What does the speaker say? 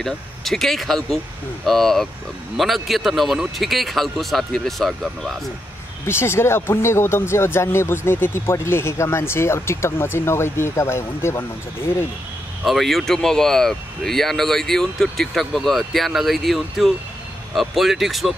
ठिकै खालको मनज्ञ त नभनौँ, ठिकै खालको साथीहरूले सहयोग गर्नुभएको छ। विशेष गरी अब पुण्य गौतम चाहिँ अब जान्ने बुझ्ने त्यति पढी लेखेका मान्छे अब टिकटकमा चाहिँ नगइदिएका भए हुन्थे भन्नुहुन्छ धेरैले। अब युट्युबमा गयो यहाँ नगइदिए हुन्थ्यो, टिकटकमा गयो त्यहाँ नगइदिए हुन्थ्यो, पोलिटिक्समा।